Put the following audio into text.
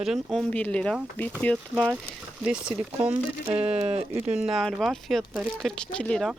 11 lira bir fiyatı var ve silikon ürünler var. Fiyatları 42 lira.